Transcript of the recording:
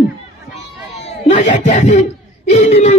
ང་ཞའི་ཊེགས་ཨིན། ཨི་མི་མང་